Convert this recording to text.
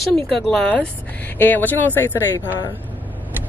Shamika Gloss. And what you gonna say today, Pa?